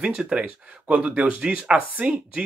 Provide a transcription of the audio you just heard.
23, quando Deus diz: assim diz